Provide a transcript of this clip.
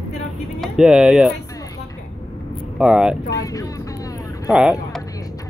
That I've given you? Yeah. Tastes a lot like it. Alright. Dried meat. Alright.